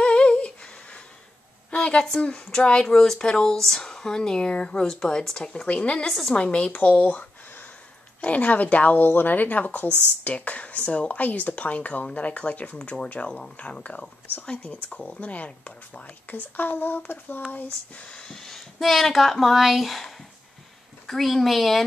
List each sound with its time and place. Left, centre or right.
0.0 s humming: left
1.7 s a sound: left
2.2 s speech: centre
3.6 s speech: centre; by 6.7 s left
6.7 s speech: left
9.0 s speech: left
16.5 s speech: left
18.1 s speech: centre